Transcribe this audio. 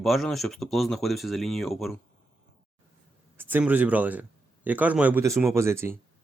Бажано, щоб стоп-лосс знаходився за лінією опору. З цим розібралися. Яка ж має бути сума позицій?